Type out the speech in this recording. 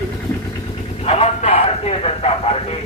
नमस्कार. भारतीय जनता पार्टी.